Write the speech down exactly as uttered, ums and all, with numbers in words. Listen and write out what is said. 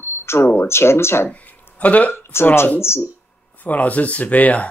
主虔诚。好的，主虔喜。佛老师慈悲啊。